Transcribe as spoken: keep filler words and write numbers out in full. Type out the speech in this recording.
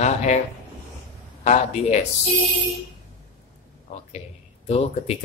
H F H D S. Oke, itu ketika.